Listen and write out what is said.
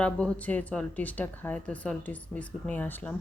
আব্বু হচ্ছে সল্টিসটা খায়, তো সল্টিস বিস্কুট নিয়ে আসলাম।